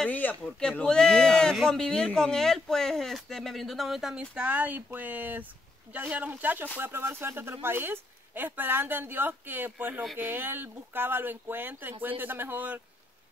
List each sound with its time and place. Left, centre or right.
0.1 s speech: left
0.4 s speech: centre; by 12.8 s right